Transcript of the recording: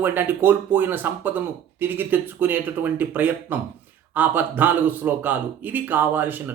అంటే కోల్పోయిన సంపదను తిరిగి తెచ్చుకునేటటువంటి ప్రయత్నం ఆ 14 శ్లోకాలు. ఇవి కావాల్సిన.